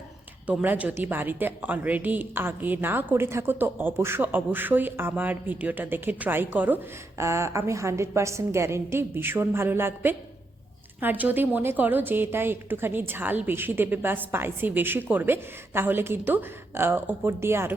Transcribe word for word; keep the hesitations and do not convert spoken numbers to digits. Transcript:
তোমরা যদি বাড়িতে অলরেডি আগে না করে থাকো তো অবশ্য অবশ্যই আমার ভিডিওটা দেখে ট্রাই করো। আমি hundred percent guarantee ভীষণ ভালো লাগবে। আর যদি মনে করো যে এটা একটুখানি ঝাল বেশি দেবে বা স্পাইসি বেশি করবে, তাহলে কিন্তু ওপর দিয়ে আরও।